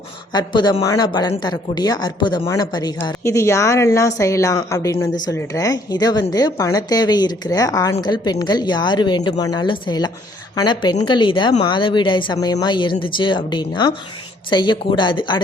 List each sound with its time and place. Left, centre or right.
0.3 s speech: centre